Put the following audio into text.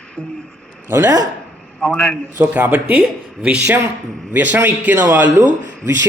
అవునా? అవునండి. సో కాబట్టి విషం ఎక్కిన వాళ్ళు విష.